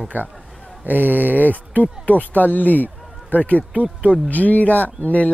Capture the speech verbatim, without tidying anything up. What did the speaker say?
E tutto sta lì, perché tutto gira nella